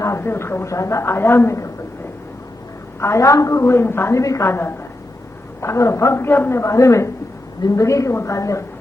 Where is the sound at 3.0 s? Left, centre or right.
Left.